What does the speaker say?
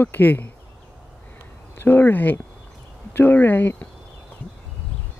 Okay. It's all right. It's all right.